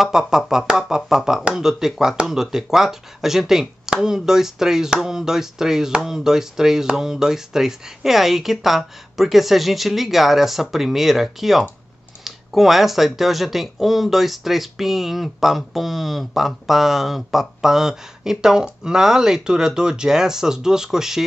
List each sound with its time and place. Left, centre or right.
0.0 s speech: centre